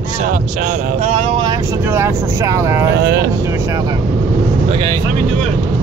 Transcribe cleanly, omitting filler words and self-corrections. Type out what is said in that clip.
Shout out. No, I don't want to actually do an actual shout out. I just want to do a shout out. Okay. Let me do it.